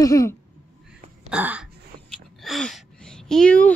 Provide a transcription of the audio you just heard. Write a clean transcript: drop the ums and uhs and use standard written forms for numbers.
You.